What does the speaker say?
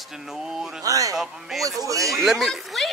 The noodles a couple minutes. Let me.